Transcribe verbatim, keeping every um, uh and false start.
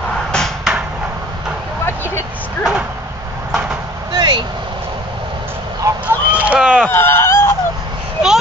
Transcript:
You're lucky you didn't screw. Three. Ah.